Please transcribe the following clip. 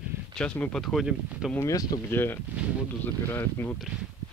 Сейчас мы подходим к тому месту, где воду забирают внутрь.